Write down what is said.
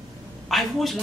I've always